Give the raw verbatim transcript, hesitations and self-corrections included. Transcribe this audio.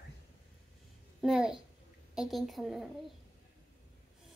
Mary. I think I'm Mary.